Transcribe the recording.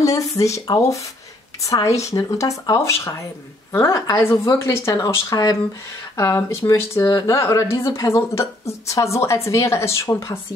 Alles sich aufzeichnen und das aufschreiben. Ne? Also wirklich dann auch schreiben, ich möchte, ne, oder diese Person, zwar so, als wäre es schon passiert.